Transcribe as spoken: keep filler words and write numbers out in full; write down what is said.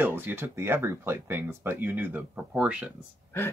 You took the EveryPlate things, but you knew the proportions.